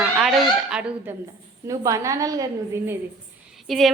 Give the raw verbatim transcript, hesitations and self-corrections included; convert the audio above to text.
అడుగు అడుగుదాం దా. నువ్వు బనానాలు కదా నువ్వు తినేది. ఇది.